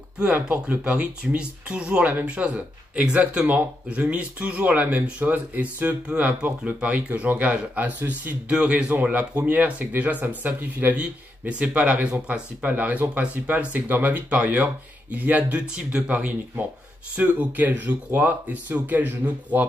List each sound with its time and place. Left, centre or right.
0.2 s speech: centre
15.7 s speech: centre